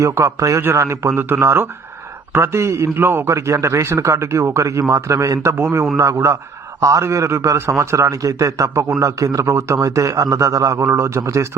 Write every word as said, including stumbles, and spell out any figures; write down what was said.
యొక్క ప్రయోజనాన్ని పొందుతున్నారు. ప్రతి ఇంట్లో ఒకరికి, అంటే రేషన్ కార్డుకి ఒకరికి మాత్రమే, ఎంత భూమి ఉన్నా కూడా ఆరు వేల రూపాయల సంవత్సరానికి అయితే తప్పకుండా కేంద్ర ప్రభుత్వం అయితే అన్నదాతల అకౌంట్లో జమ చేస్తుంది.